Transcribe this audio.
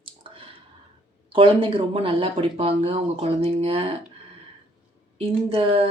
குழந்தைங்க ரொம்ப நல்லா படிப்பாங்க. உங்கள் குழந்தைங்க இந்த.